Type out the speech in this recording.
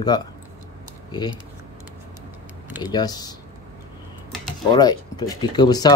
Juga. Okay, adjust. Alright, untuk speaker besar.